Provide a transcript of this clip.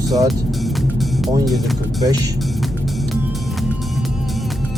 Saat 17.45.